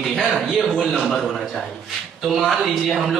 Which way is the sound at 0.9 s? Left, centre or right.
Centre.